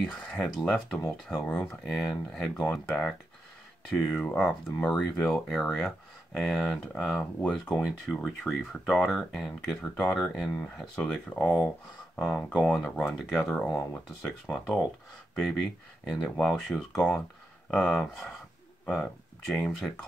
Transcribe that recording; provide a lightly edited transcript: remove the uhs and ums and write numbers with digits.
Had left the motel room and had gone back to the Murrayville area and was going to retrieve her daughter and get her daughter in so they could all go on the run together along with the 6-month-old baby. And that while she was gone, James had